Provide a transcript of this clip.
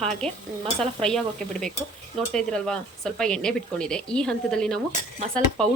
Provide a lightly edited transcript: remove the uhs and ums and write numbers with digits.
ಹಾಗೆ ಮಸಾಲ ಫ್ರೈ ಆಗೋಕ್ಕೆ ಬಿಡಬೇಕು. ನೋಡ್ತಾ ಇದ್ದೀರಲ್ವಾ, ಸ್ವಲ್ಪ ಎಣ್ಣೆ ಬಿಟ್ಕೊಂಡಿದೆ. ಈ ಹಂತದಲ್ಲಿ ನಾವು ಮಸಾಲ ಪೌಡರ್.